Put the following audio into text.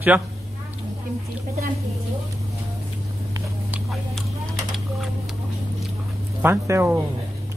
야? 김치, 베트남 김치. 반세오.